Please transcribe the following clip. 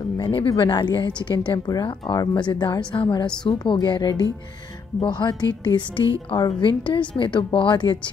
मैंने भी बना लिया है चिकन टेम्पुरा और मज़ेदार सा हमारा सूप हो गया रेडी। बहुत ही टेस्टी और विंटर्स में तो बहुत ही अच्छी।